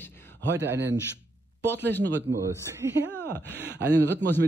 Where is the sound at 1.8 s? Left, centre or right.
Centre.